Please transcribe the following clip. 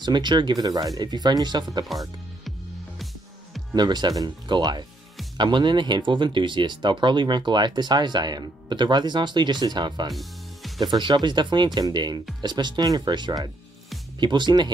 So make sure to give it a ride if you find yourself at the park. Number 7. Goliath. I'm one in a handful of enthusiasts that'll probably rank Goliath as high as I am, but the ride is honestly just a ton of fun. The first drop is definitely intimidating, especially on your first ride. People seem to hate